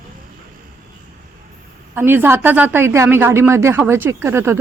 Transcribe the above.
आणि जाता जाता इथे आम्ही गाडीमध्ये हवा चेक करत होतो.